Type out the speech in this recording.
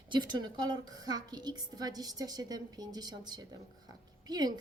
Dziewczyny, kolor khaki X2757 khaki. Piękny.